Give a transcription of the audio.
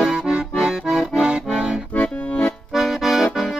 (no speech)